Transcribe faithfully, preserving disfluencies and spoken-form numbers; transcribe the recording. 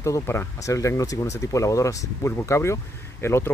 Para hacer el diagnóstico en este tipo de lavadoras Whirlpool Cabrio. El otro.